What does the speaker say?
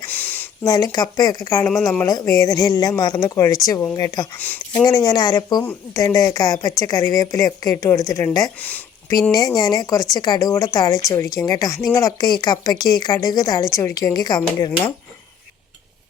എന്നാലും കപ്പയൊക്കെ കാണുമ്പോൾ നമ്മൾ വേദനയെല്ലാം മറന്ന് കുഴച്ച് പോകും കേട്ടോ. അങ്ങനെ ഞാൻ അരപ്പും തേണ്ട പച്ചക്കറിവേപ്പിലയൊക്കെ ഇട്ട് കൊടുത്തിട്ടുണ്ട്. പിന്നെ ഞാൻ കുറച്ച് കടുകൂടെ താളിച്ചൊഴിക്കും കേട്ടോ. നിങ്ങളൊക്കെ ഈ കപ്പയ്ക്ക് ഈ കടുക് താളിച്ചൊഴിക്കുമെങ്കിൽ കമന്റ് ഇടണം.